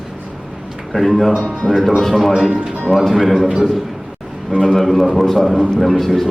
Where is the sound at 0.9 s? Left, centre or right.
Centre.